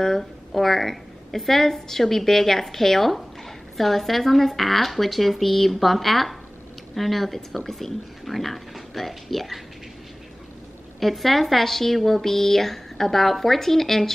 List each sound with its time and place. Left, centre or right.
0.0 s a woman's voice: centre
11.0 s a woman's voice: centre